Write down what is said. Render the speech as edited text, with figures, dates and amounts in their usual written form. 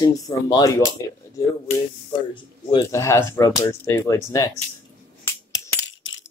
From mod you want me to do with the Hasbro Burst Beyblades next?